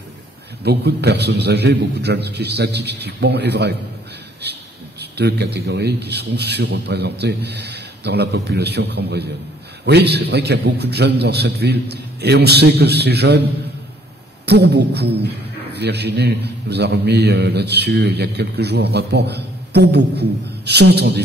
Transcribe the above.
Beaucoup de personnes âgées, beaucoup de jeunes, ce qui statistiquement est vrai. Deux catégories qui sont surreprésentées dans la population cambrésienne. Oui, c'est vrai qu'il y a beaucoup de jeunes dans cette ville, et on sait que ces jeunes, pour beaucoup, Virginie nous a remis là-dessus il y a quelques jours un rapport, pour beaucoup, sont en